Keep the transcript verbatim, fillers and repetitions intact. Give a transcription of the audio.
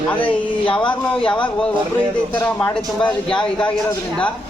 ಅದೇ ಈ ಯಾವಾಗಲೂ ಯಾವಾಗ ಒಬ್ಬರು ಈ ಥರ ಮಾಡಿ ತುಂಬ ಗ್ಯಾ ಇದಾಗಿರೋದ್ರಿಂದ.